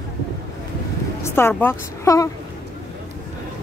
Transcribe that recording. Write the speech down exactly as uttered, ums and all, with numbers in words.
Starbucks. Ха.